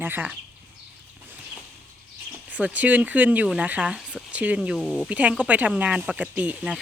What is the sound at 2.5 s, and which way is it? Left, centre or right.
Speech, right.